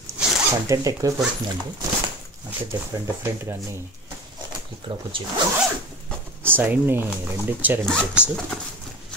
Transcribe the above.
Content ఎక్కువే పడుతుందండి, అంటే డిఫరెంట్ డిఫరెంట్గా అన్నీ. ఇక్కడ ఒక జిప్, సైడ్ని రెండు ఇచ్చారండి జిప్స్.